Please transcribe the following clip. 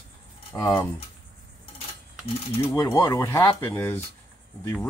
What would happen is the